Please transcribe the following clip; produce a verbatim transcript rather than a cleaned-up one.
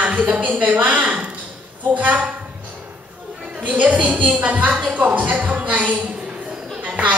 ามศิลปินไปว่า ฟุกครับ มี FC จีนมาทักในกล่องแชททำไง อ่ะถ่าย